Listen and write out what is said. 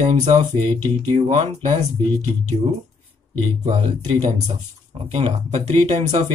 Times of AT1 plus BT2 equal 3 times of, ஓகேங்களா? இப்போ 3 times of.